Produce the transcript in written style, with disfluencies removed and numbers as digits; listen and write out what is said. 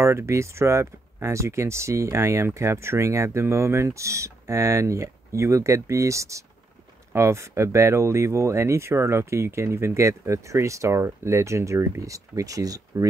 Hard beast trap, as you can see, I am capturing at the moment, and yeah, you will get beasts of a battle level, and if you are lucky, you can even get a 3-star legendary beast, which is really.